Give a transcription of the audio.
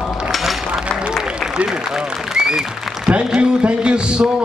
Thank you, thank you so.